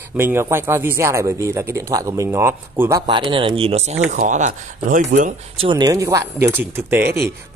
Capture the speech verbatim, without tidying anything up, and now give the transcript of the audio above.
Mình quay coi video này bởi vì là cái điện thoại của mình nó cùi bắp quá nên là nhìn nó sẽ hơi khó và nó hơi vướng. Chứ còn nếu như các bạn điều chỉnh thực tế thì.